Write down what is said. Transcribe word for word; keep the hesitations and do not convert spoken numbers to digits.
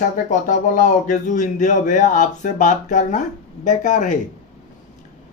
সাথে কথা বলা অকেজু হিন্দি হবে আপসে বাত করনা বেকার হে।